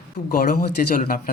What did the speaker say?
খুব গরম হচ্ছে, চলুন আপনার।